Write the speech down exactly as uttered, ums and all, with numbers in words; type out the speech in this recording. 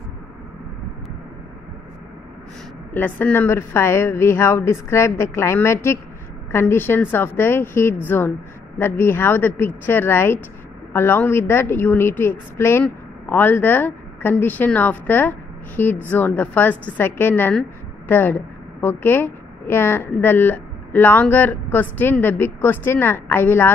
Lesson number five, we have described the climatic conditions of the heat zone. That we have the picture, right? Along with that, you need to explain all the condition of the heat zone, the first, second and third. Okay, uh, the longer question, the big question I will ask.